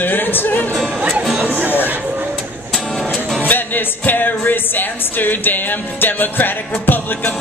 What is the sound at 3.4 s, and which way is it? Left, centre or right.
Music, left.